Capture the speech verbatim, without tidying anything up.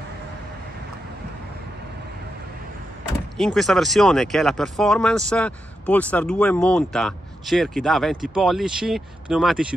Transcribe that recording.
In questa versione, che è la Performance, Polestar due monta cerchi da venti pollici, pneumatici.